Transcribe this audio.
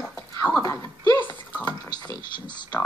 How about this conversation starter?